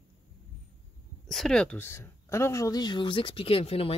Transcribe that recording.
Salut à tous. Alors aujourd'hui, je vais vous expliquer un phénomène.